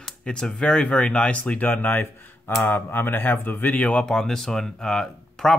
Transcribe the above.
It's a very, very nicely done knife. I'm going to have the video up on this one probably.